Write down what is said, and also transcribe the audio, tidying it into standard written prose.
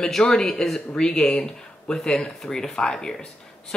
Majority is regained within 3 to 5 years.